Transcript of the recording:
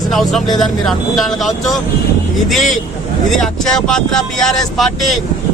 అవసరం లేదని మీరు అనుకుంటారు కావచ్చు. ఇది అక్షయ పాత్ర బీఆర్ఎస్ పార్టీ.